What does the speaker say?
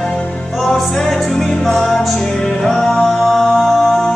Forse tu mi bacerai.